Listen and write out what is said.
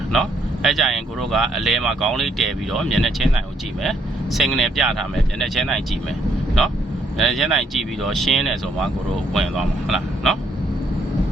နော်အဲကြရင်ကိုတို့ကအလဲမှာခေါင်းလေးတည်ပြီးတော့မျက်နှာချင်းဆိုင်ကိုကြည့်မယ်စင်ကနေပြထားမယ်မျက်နှာချင်းဆိုင်ကြည့်မယ်နော်မျက်နှာချင်းဆိုင်ကြည့်ပြီးတော့ရှင်းတယ်ဆိုမှကိုတို့ဝင်သွားမှာဟုတ်လားနော်။